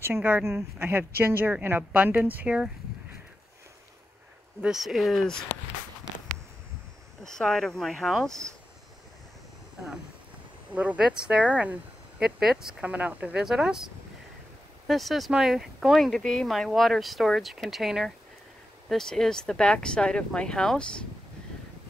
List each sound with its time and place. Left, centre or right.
0.5 s speech: right; by 2.7 s centre
4.6 s speech: centre
7.2 s speech: centre
10.7 s speech: centre
12.8 s speech: centre
13.4 s speech: centre
14.9 s speech: centre